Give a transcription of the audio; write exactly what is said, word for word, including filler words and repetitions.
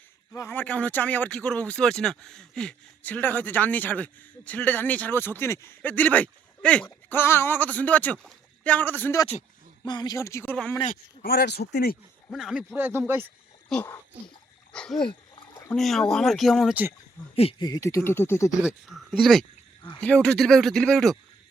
বাবা, আমার কেমন হচ্ছে, আমি আবার কি করবো বুঝতে পারছি না। এ, ছেলেটা হয়তো জান নিয়ে ছাড়বে, ছেলেটা জান নিয়ে ছাড়বে, শক্তি নেই। এ দিলীপ ভাই, এই ক- আমার আমার কথা শুনতে পাচ্ছ? এ আমার কথা শুনতে পাচ্ছ? মা, আমি এখন কি করবো? মানে আমার আর শক্তি নেই, মানে আমি পুরো একদম গাইস, মানে আমার কি এমন হচ্ছে? এই এই তুই তুই তুই তুই তুই দিলীপ ভাই, দিলীপ ভাই, দিলীপ ভাই উঠো, দিলীপ ভাই উঠো, দিলীপ ভাই উঠো।